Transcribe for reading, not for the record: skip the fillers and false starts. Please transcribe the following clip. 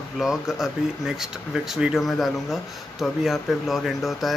Vlog अभी next video में डालूंगा। तो अभी यहाँ पे व्लॉग एंड होता है।